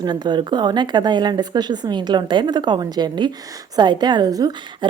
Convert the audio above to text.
వరకు. అవునా కదా? ఇలాంటి డిస్కషన్స్ మీ ఇంట్లో ఉంటాయి, నాతో కామెంట్ చేయండి. సో అయితే ఆ రోజు.